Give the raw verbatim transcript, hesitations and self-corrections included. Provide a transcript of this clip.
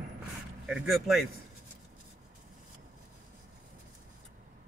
At a good place.